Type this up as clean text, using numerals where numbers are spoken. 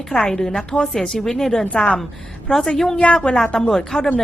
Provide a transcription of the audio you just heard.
ใครหรือนักโทษเสียชีวิตในเรือนจำเพราะจะยุ่งยากเวลาตำรวจเข้าดำเนิน